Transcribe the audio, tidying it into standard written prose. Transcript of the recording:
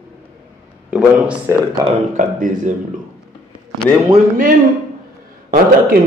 Yo ban nou sèl 44 dezyèm lo. Men mwen menm, antanke.